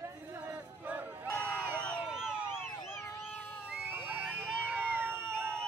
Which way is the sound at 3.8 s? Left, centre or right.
Right.